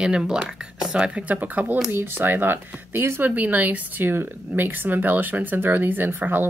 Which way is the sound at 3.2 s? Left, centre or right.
Right.